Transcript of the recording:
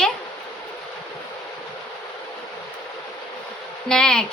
Next.